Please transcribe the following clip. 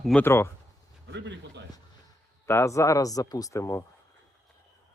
Дмитро. Рыбы не хватает. Та зараз запустимо.